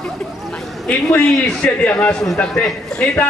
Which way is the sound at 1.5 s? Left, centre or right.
Centre.